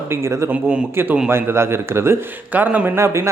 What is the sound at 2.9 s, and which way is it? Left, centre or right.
Speech, right.